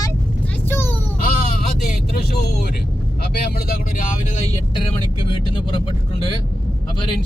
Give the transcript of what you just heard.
ആ അതെ, തൃശ്ശൂർ. അപ്പൊ നമ്മൾ രാവിലെ 8:30 മണിക്ക് വീട്ടിൽ നിന്ന് പുറപ്പെട്ടിട്ടുണ്ട്. അപ്പൊ ഒരു